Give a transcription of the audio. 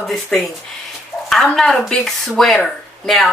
This thing. I'm not a big sweater. Now,